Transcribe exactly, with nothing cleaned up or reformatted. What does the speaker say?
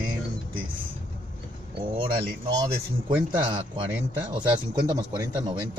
Órale, no, de cincuenta a cuarenta, o sea, cincuenta más cuarenta, noventa.